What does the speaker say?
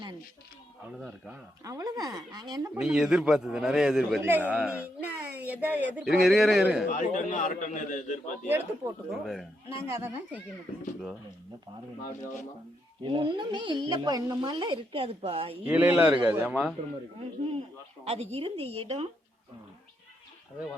அவ்வளவுதான் இருக்கா? அவ்வளவுதான். நாங்க என்ன நீங்க எதிர்பார்த்தது நிறைய எதிர்பார்த்தீங்களா? நீ என்ன எதை இருங்க இருங்க இருங்க இருங்க. எடுத்து போட்டுக்கோ. நாங்க அதை தான் செய்ய முடியும். இதோ. என்ன பார்வை? ஒண்ணுமே இல்லப்பா, இந்த மாதிரிலாம் இருக்காதுப்பா. கீழே எல்லாம் இருக்காது ஏமா? ம்ஹும். அது இருந்த இடம்.